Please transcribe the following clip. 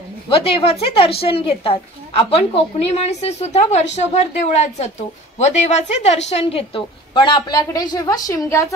व देवाचे दर्शन घेतात. आपण कोकणी माणसे सुद्धा वर्षभर देवळात जातो व देवाचे दर्शन घेतो, पण आपल्याकडे जेव्हा शिमग्याचा